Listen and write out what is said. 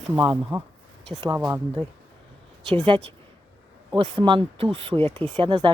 З манго чи з лавандою. Чи взяти османтусу якийсь, я не знаю.